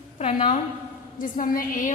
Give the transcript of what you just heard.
Pronoun, जिसमें हमने ए।